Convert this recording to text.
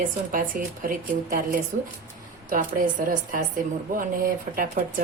લેશું, પાછી ફરીથી ઉતાર લેશું તો આપણે સરસ થશે મુરબો અને ફટાફટ.